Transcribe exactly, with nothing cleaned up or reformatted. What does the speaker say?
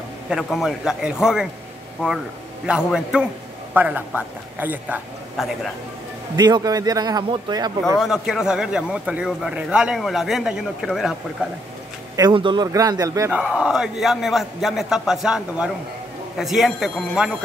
Pero como el, la, el joven, por la juventud, para las patas. Ahí está la desgracia. Dijo que vendieran esa moto ya. Porque... No, no quiero saber de moto. Le digo, me regalen o la vendan, yo no quiero ver esa porcada. Es un dolor grande al ver. No, ya me va, ya me está pasando, varón. Se siente como mano.